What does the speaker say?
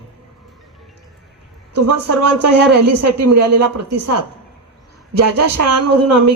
तुम्हा सर्वांचा ह्या रॅलीसाठी मिळालेला प्रतिसाद, ज्या ज्या शाळांमधून आम्ही.